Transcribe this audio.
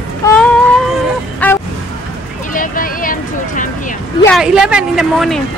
Oh, I 11 a.m. to 10 p.m. Yeah, 11 in the morning.